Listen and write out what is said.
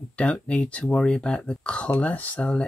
We don't need to worry about the colour, so